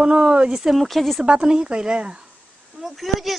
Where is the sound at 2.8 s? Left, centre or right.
Centre.